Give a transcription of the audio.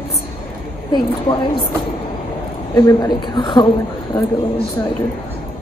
Think twice. Everybody come home and hug alongside her.